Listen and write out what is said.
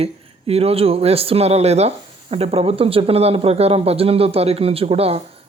ఈరోజు వేస్తున్నారా లేదా అంటే ప్రభుత్వం చెప్పిన దాని ప్రకారం 18వ తారీఖు నుంచి కూడా.